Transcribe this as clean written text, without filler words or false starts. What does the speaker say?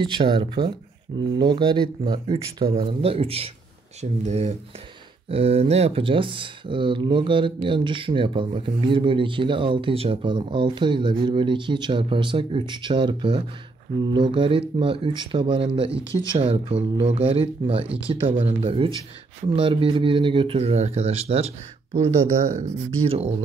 Çarpı logaritma 3 tabanında 3. Şimdi ne yapacağız? Logaritma önce şunu yapalım. Bakın 1 bölü 2 ile 6'yı çarpalım. 6 ile 1 bölü 2'yi çarparsak 3 çarpı logaritma 3 tabanında 2 çarpı logaritma 2 tabanında 3. Bunlar birbirini götürür arkadaşlar. Burada da 1 olur.